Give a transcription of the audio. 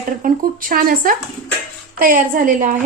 पण खूप छान असं तयार झालेलं आहे.